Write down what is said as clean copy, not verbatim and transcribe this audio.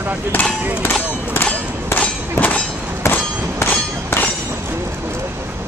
Not giving you any help.